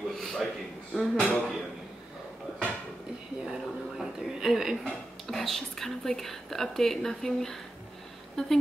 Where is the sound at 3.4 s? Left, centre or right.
Centre.